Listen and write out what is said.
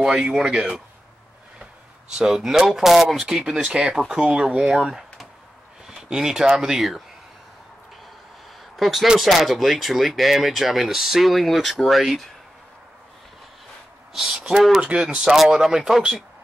Way you want to go. So no problems keeping this camper cool or warm any time of the year. Folks, no signs of leaks or leak damage. I mean, the ceiling looks great. Floor is good and solid. I mean, folks,